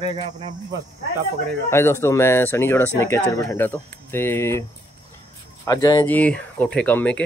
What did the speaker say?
अपने बस कुत्ता पकड़ेगा। हाय दोस्तों, मैं सनी जोड़ा स्नेक कैचर बठिंडा तो। ते अज आए जी कोठे कामे के।